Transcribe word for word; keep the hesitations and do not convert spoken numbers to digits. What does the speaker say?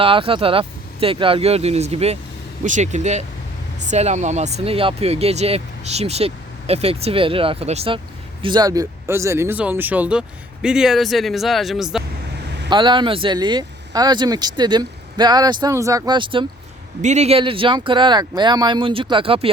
Arka taraf tekrar gördüğünüz gibi bu şekilde selamlamasını yapıyor. Gece hep şimşek efekti verir arkadaşlar. Güzel bir özelliğimiz olmuş oldu. Bir diğer özelliğimiz aracımızda alarm özelliği. Aracımı kilitledim ve araçtan uzaklaştım. Biri gelir cam kırarak veya maymuncukla kapıyı